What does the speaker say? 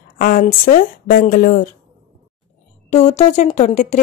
Answer Bengaluru. 2023.